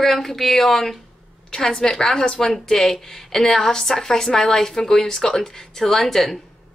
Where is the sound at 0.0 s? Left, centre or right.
Centre.